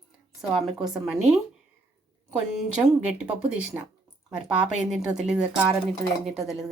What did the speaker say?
So ఆమె కోసం అని కొంచెం గట్టిపప్పు తీసిన. మరి పాప ఏం తింటో తెలియదు, కారం తింటుందో ఏం తింటో తెలియదు.